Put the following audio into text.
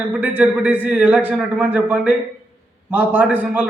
MPT ZPTC election పెట్టమని చెప్పండి. మా పార్టీ సింబల్.